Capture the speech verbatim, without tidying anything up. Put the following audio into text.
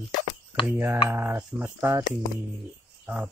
Griya Semesta di uh,